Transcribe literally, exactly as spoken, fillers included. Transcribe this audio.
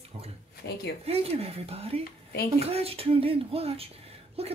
Okay. Thank you. Thank you, everybody. I'm Thank you. glad you tuned in to watch. Look at